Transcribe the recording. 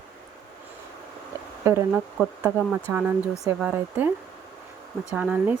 ఎవరైనా కొత్తగా మా ఛానల్ చూసేవారైతే మా ఛానల్ని